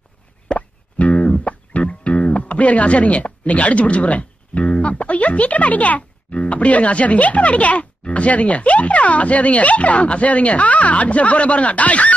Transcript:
அப்படியே இருங்க, அசையாதீங்க. இன்னைக்கு அடிச்சு பிடிச்சு போறேன். ஐயோ சீக்கிரம் அடிங்க. அப்படியே இருங்க, அசையாதீங்க. சீக்கிரம் அடிங்க. அசையாதீங்க. சீக்கிரம். அசையாதீங்க. அசையாதீங்க. அடிச்ச போறேன் பாருங்க. டாய்.